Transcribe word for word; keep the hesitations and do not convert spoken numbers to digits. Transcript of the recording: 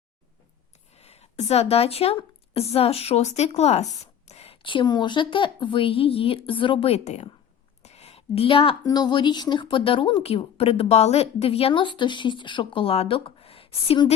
Задача за шостий клас. Чи можете ви її зробити? Для новорічних подарунків придбали дев'яносто шість шоколадок, сімдесят.